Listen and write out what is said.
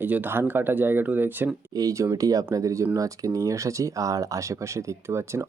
এই যে ধান কাটা জায়গাটুকু দেখছেন, এই জমিটি আপনাদের জন্য আজকে নিয়ে এসেছি। আর আশেপাশে দেখতে পাচ্ছেন।